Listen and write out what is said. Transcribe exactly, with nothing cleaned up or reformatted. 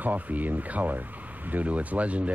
Coffee in color due to its legendary.